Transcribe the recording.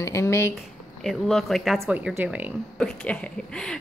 And make it look like that's what you're doing. Okay.